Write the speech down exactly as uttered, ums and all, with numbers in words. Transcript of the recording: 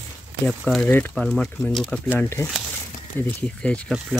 ये आपका red Palmer mango का प्लांट है। ये देखिए साइज का प्लांट।